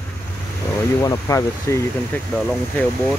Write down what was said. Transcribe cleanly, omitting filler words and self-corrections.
So you want a privacy, you can take the long tail boat.